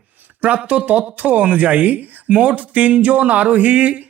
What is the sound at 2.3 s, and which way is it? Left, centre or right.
A man's voice, right.